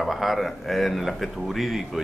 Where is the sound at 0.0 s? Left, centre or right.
Centre.